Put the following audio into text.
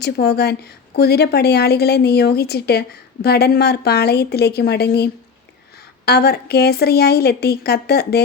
പോകാൻ കുതിരപ്പടയാളികളെ നിയോഗിച്ചിട്ട് ഭടന്മാർ പാളയത്തിലേക്ക് മടങ്ങി. അവർ കേസറിയായിലെത്തി കത്ത്.